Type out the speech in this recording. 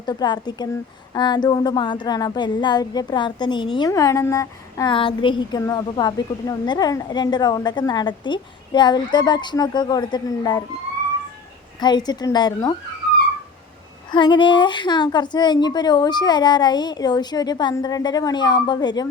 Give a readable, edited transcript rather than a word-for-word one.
പ്രാർത്ഥിക്കുന്ന അതുകൊണ്ട് മാത്രമാണ്. അപ്പോൾ എല്ലാവരുടെയും പ്രാർത്ഥന ഇനിയും വേണമെന്ന് ആഗ്രഹിക്കുന്നു. അപ്പോൾ പാപ്പിക്കുട്ടിനെ ഒന്ന് രണ്ട് റൗണ്ടൊക്കെ നടത്തി രാവിലത്തെ ഭക്ഷണമൊക്കെ കൊടുത്തിട്ടുണ്ടായിരുന്നു, കഴിച്ചിട്ടുണ്ടായിരുന്നു. അങ്ങനെ കുറച്ച് കഴിഞ്ഞപ്പോൾ രോഷി വരാറായി. രോഷി ഒരു 12:30 മണിയാകുമ്പോൾ വരും.